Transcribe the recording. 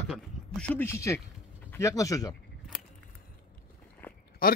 Bakın şu bir çiçek. Yaklaş hocam.